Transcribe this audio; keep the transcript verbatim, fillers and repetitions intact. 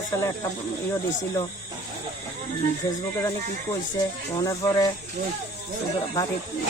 ছেলে একটা ইয়ে দিছিল ফেসবুকে, জানি কি কইছে। ফোনের পরে বাড়ি।